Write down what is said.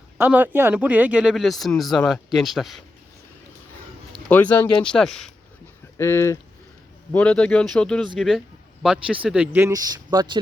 Ama yani buraya gelebilirsiniz ama gençler. O yüzden gençler, burada görmüş olduğunuz gibi bahçesi de geniş. Bahçe.